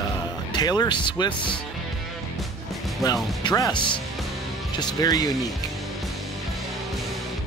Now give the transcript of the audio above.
Taylor Swift's, well, dress. Just very unique.